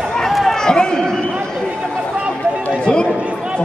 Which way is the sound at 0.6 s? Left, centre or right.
Centre.